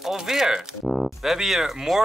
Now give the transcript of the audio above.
Alweer. We hebben hier more.